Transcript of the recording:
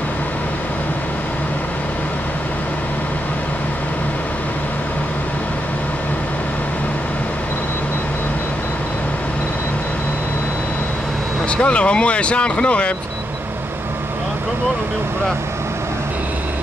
Dat scheelt nog wel mooi als je zand genoeg hebt. Ja, dat komt ook nog niet op vraag.